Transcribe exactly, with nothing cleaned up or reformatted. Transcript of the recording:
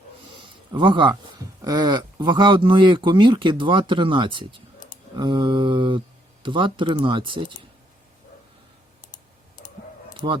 Вага. Е, вага однієї комірки два тринадцять. Е, два тринадцять. два.